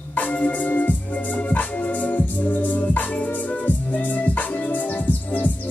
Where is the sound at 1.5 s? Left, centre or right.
Left.